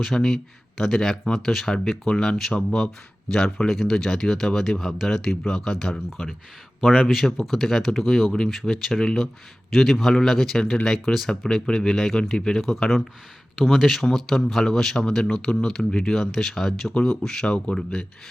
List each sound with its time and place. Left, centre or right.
0.0 s speech: centre
13.6 s speech: centre
17.4 s speech: left